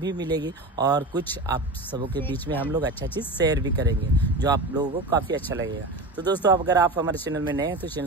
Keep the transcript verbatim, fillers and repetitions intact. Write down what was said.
भी मिलेगी और कुछ आप सबों के बीच में हम लोग अच्छा चीज़ शेयर भी करेंगे जो आप लोगों को काफ़ी अच्छा लगेगा। तो दोस्तों अगर आप हमारे चैनल में नए हैं तो चैनल।